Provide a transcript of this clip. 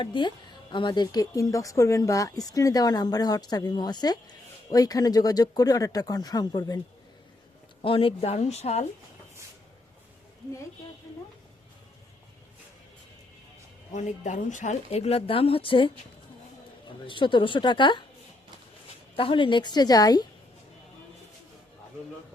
দিয়ে আমাদেরকে ইনবক্স করবেন বা স্ক্রিনে দেওয়া নাম্বারে হোয়াটসঅ্যাপ ইমো আছে, ওইখানে যোগাযোগ করে অর্ডারটা কনফার্ম করবেন। অনেক দারুণ শাল, অনেক দারুণ শাল। এগুলোর দাম হচ্ছে 1700 টাকা। তাহলে নেক্সটে যাই।